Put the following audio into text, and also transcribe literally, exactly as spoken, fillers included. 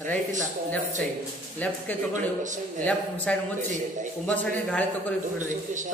Right ಇಲ್ಲ left ಕೈ, left ಕೈ ತಗೊಂಡು ಲೆಫ್ಟ್ ಸೈಡ್ ಮುಚ್ಚಿ ಕುಂಭ ಸೈಡ್ ಗಾಳಿ ತಗೊರಿ ಬಿಡ್ರಿ.